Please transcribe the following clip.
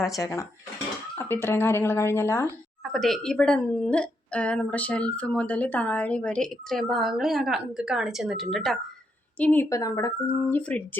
വെച്ചേക്കണം. അപ്പോൾ ഇത്രയും കാര്യങ്ങൾ കഴിഞ്ഞല്ല. അപ്പോൾ ദേ ഇവിടെ നിന്ന് നമ്മുടെ ഷെൽഫ് മുതൽ താഴെ വരെ ഇത്രയും ഭാഗങ്ങൾ ഞാൻ നിങ്ങൾക്ക് കാണിച്ചു തന്നിട്ടുണ്ട് കേട്ടോ. ഇനിയിപ്പോൾ നമ്മുടെ കുഞ്ഞ് ഫ്രിഡ്ജ്.